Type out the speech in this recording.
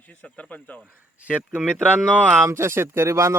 7055. मित्रांनो, आमच्या शेतकरी बांधव.